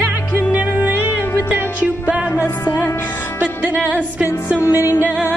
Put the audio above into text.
I could never live without you by my side. But then I spent so many nights.